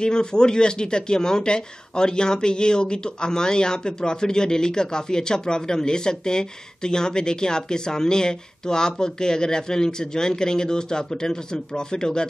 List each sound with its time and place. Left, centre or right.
0.0 s speech: left